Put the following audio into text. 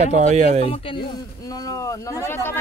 Todavía de ahí. Como que no lo.